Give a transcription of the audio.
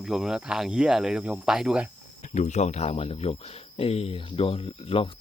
ผู้ชมนะทางเฮี้ยเลยท่านผู้ชมไปดูกัน ดูช่องทางมันท่านผู้ชม เอ้ยดูเรา